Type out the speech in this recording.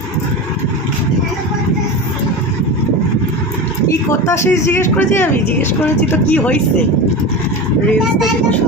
কি করতাছিস জিজ্ঞেস করেছি আমি, জিজ্ঞেস করেছি তো কি হয়েছে। রিলস দেখে।